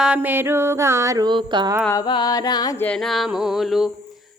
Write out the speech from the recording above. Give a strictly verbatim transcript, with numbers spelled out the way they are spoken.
మెరుగారు కావారాజనములు.